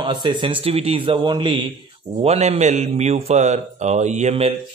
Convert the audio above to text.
Assay sensitivity is the only 1 ml mu per ml.